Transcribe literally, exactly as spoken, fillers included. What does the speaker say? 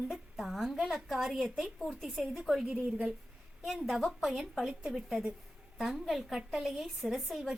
தாங்கள் அக்காரியத்தை பூர்த்தி செய்து கொள்கிறீர்கள். என் தவப்பயன் பலித்துவிட்டது. தங்கள் கட்டளையை சிரசில்.